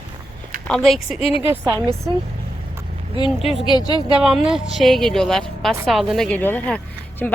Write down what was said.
Allah eksikliğini göstermesin. Gündüz gece devamlı şeye geliyorlar. Baş sağlığına geliyorlar. Ha. Şimdi.